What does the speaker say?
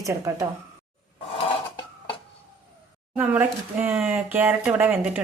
ചേർക്കാം കേട്ടോ. നമ്മുടെ ക്യാരറ്റ് ഇവിടെ വെന്തിട്ടുണ്ട്.